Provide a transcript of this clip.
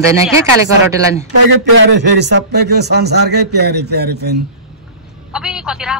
हुँदैन के काले करौटेलाई नि। सबैको प्यारे, फेरि सबैको संसारकै प्यारे प्यारे पेन। अबे कति।